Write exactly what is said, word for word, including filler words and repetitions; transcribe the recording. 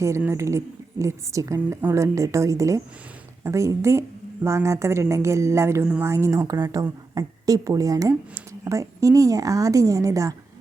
ചേരുന്നൊരു lip lipstick ഉണ്ട് കേട്ടോ ഇതിൽ. അപ്പോൾ ഇത് വാങ്ങാത്തവരുണ്ടെങ്കിൽ എല്ലാവരും ഒന്ന് വാങ്ങി നോക്കണം കേട്ടോ, അടിപൊളിയാണ്. അപ്പോൾ ഇനി ഞാൻ ആദ്യം ഞാനിതാ.